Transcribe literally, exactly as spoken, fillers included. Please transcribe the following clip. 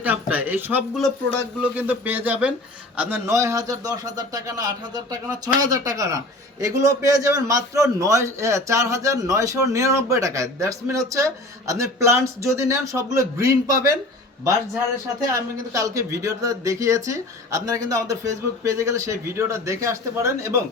আপটা এই সবগুলো প্রোডাক্টগুলো কিন্তু পেয়ে যাবেন আপনার নয় হাজার, দশ হাজার টাকা না, আট হাজার টাকা না, ছয় হাজার টাকা না, এগুলো পেয়ে যাবেন মাত্র নয় চার হাজার নয়শো নিরানব্বই টাকায়। That's mean হচ্ছে আপনি প্লান্টস যদি নেন সবগুলো গ্রিন পাবেন বাঁশ ঝাড়ের সাথে। আমি কিন্তু কালকে ভিডিওটা দেখিয়েছি, আপনারা কিন্তু আমাদের ফেসবুক পেজে গেলে সেই ভিডিওটা দেখে আসতে পারেন এবং।